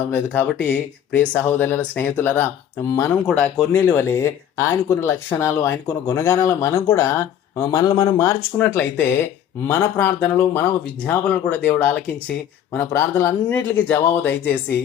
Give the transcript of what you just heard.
లేదు. కాబట్టి ప్రియ సహోదరుల, స్నేహితులరా, మనం కూడా కొర్నేలి వలె ఆయనకున్న లక్షణాలు, ఆయనకున్న గుణగణాలు మనం కూడా మనల్ని మనం మార్చుకున్నట్లయితే మన ప్రార్థనలు, మన విజ్ఞాపనలు కూడా దేవుడు ఆలకించి మన ప్రార్థనలు అన్నిటికీ జవాబు దయచేసి.